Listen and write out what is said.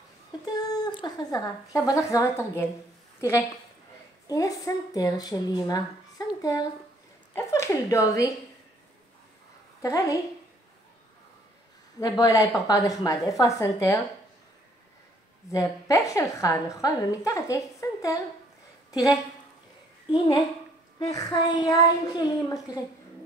וטוף בחזרה. עכשיו בוא נחזור לתרגל. תראה, הנה סנטר של אמא. סנטר. איפה של דובי? תראה לי. זה בוא אליי פרפר נחמד. איפה הסנטר? זה הפה שלך, נכון? ומתחת יש סנטר. תראה, הנה, לחיים של אמא, תראה.